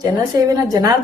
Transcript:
ಜನಸೇವೆನ.